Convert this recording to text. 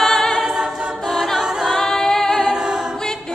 But I'm fired with.